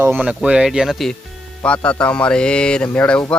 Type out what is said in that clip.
મને કોઈ આઈડિયા નથી. પાતા તા અમારે એને મેળે ઊભા.